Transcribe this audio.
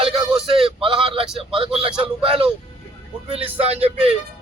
వస్తే 11 లక్షల రూపాయలు గుడ్ will ఇస్తా అని చెప్పి.